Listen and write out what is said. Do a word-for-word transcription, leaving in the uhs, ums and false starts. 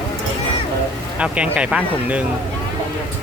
เอาแกงไก่บ้านถุงหนึ่ง